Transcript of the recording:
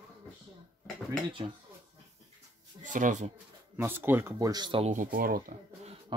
Видите? Сразу насколько больше стал угол поворота.